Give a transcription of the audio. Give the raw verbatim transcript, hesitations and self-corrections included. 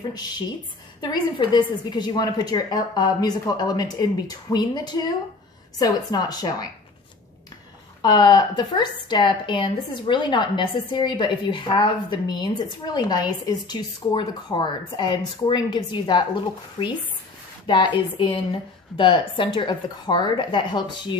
Different sheets. The reason for this is because you want to put your uh, musical element in between the two so it's not showing. Uh, the first step, and this is really not necessary, but if you have the means, it's really nice, is to score the cards. And scoring gives you that little crease that is in the center of the card that helps you.